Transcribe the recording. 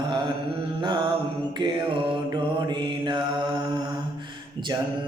জাহান্নাম কেউ ডরি না।